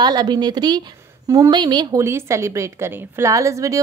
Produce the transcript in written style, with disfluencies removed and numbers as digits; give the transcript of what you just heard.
अभिनेत्री मुंबई में होली सेलिब्रेट करें। फिलहाल इस वीडियो।